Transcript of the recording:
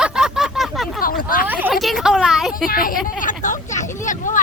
กินข้าวหลาย มันกินข้าวหลาย ใหญ่ตกใจเรียกว่า